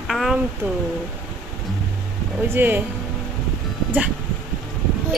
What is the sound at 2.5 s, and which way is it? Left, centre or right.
Speech, right.